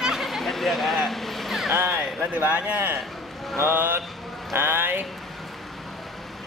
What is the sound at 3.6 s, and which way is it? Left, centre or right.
Speech, right.